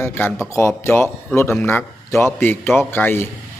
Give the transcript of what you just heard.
การประกอบเจาะลดน้ำหนัก เจาะปีกเจาะไก่